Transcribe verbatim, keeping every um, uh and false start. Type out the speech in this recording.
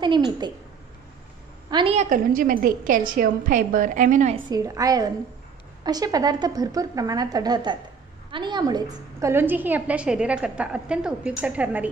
मिळते. आणि या कलोंजीमध्ये calcium, fibre, amino acid, iron असे पदार्थ भरपूर प्रमाणात आढळतात आणि यामुळेच कलोंजी ही आपल्या शरीराकरता अत्यंत उपयुक्त ठरणारी.